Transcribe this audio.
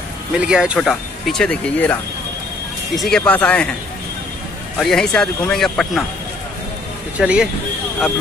मिल गया है छोटा, पीछे देखिए ये रहा, इसी के पास आए हैं और यहीं से आज घूमेंगे पटना। तो चलिए अब।